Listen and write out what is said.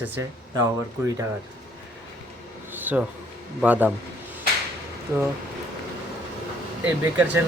এসেছে, তাও আবার 20 টাকার। সো বাদাম। তো এই বেকার।